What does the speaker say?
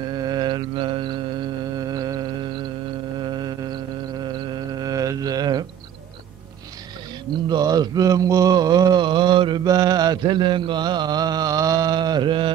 Dostum gurbetin kahrı.